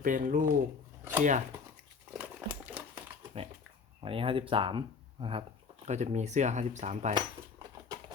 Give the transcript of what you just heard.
เป็นลูกเชียร์ เนี่ย อันนี้53นะครับ ก็จะมีเสื้อ53ไป